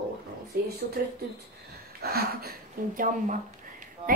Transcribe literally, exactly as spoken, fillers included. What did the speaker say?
Hon ser ju så trött ut. Hon är gammal.